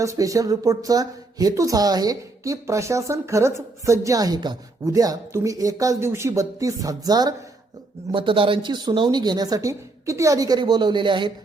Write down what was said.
Special रिपोर्टचा हेतूच हा आहे की प्रशासन खरंच सज्ज आहे का? उद्या तुम्ही एकाच दिवशी 32,000 मतदारांची सुनावणी घेण्यासाठी किती अधिकारी बोलवलेले आहेत?